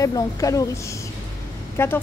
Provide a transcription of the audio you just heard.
Faible en calories. 14.